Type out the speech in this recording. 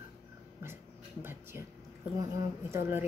Bad yun. Huwag mong itolerate.